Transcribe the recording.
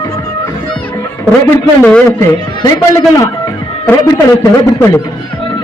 Rope ಹಿಡ್ಕೊಳ್ಳಿ ಅಷ್ಟೇ, side ಮಾಡ್ಲಿಕ್ಕಿಲ್ಲ. Rope ಹಿಡ್ಕೊಳ್ಳಿ ಅಷ್ಟೇ, rope ಹಿಡ್ಕೊಳ್ಳಿ.